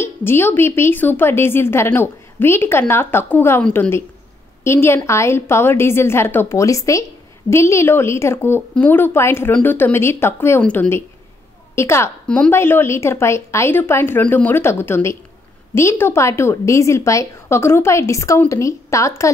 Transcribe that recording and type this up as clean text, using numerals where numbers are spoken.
Jio BP super diesel ధరను వీటికన్నా తక్కువగా ఉంటుంది. Indian oil power diesel ధరతో పోలిస్తే ఢిల్లీలో లీటర్కు 3.29 తక్కువే ఉంటుంది. ఇక ముంబైలో లీటర్పై 5.23 తగ్గుతుంది. దీంతో పాటు డీజిల్పై ₹1 డిస్కౌంట్ని తాత్కాలిక.